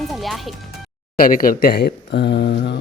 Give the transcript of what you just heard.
झाले आहे. कार्यकर्ते आहेत.